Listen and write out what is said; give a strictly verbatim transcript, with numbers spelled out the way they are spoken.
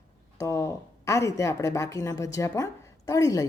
તો આ રીતે આપણે બાકીના ભજીયા પણ તળી લઈએ.